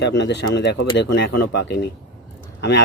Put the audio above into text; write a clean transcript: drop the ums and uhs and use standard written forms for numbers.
আপনাদের সামনে দেখাবো। দেখুন এখনও পাকেনি। আমি।